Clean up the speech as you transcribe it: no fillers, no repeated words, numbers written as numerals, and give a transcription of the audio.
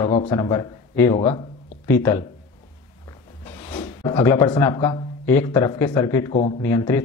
होगा option number A होगा, पीतल। अगला प्रश्न आपका, एक तरफ के सर्किट को नियंत्रित।